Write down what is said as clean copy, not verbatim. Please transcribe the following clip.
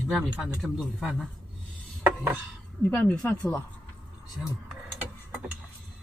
你不要米饭的，这么多米饭呢？哎呀，你把米饭吃了。行。